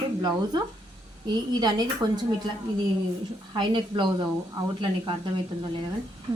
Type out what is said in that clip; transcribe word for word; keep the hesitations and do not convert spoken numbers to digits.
Blouse ఈ ఇది అనేది కొంచెం ఇట్లా, ఇది high neck blouse అవుట్లా నీకు అర్థమవుతుందో లేదో కానీ.